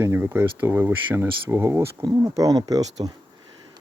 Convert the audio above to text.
Використовує вощину з свого воску. Ну, напевно, просто.